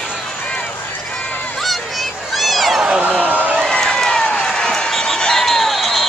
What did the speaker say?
Oh no.